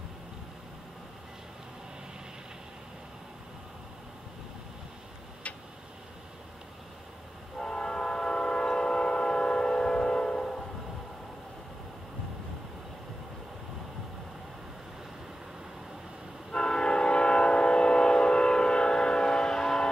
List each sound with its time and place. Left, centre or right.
7.5 s train: left
16.5 s train: left
19.3 s music: centre